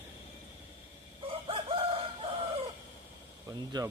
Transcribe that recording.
கொஞ்சம்.